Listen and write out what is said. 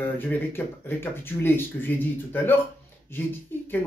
Je vais récapituler ce que j'ai dit tout à l'heure. J'ai dit.